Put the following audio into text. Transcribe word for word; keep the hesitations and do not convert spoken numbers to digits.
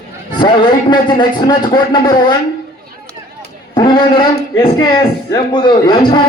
Sir, eight match, next match court number one, Thiruvengadam. S K S. Empudur.